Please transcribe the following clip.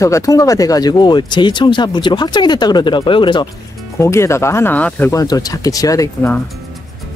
통과가 돼가지고 제2청사 부지로 확정이 됐다 그러더라고요. 그래서 거기에다가 하나 별관을 더 작게 지어야 되겠구나.